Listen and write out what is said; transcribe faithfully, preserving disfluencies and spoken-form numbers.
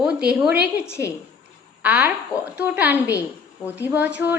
দেহ রেখেছে, আর কত টানবে? প্রতি বছর।